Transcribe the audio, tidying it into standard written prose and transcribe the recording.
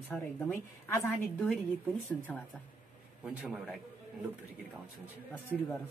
र एकदमै आज हामी दोहोरी गीत पनि सुन्छौँ आज। हुन्छ, म एउटा लोकदोहोरी गीत गाउँछु। सुरु गरौँ।